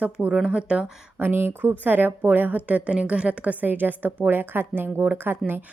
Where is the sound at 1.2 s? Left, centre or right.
Right.